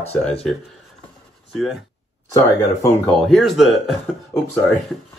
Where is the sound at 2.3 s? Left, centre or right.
Centre.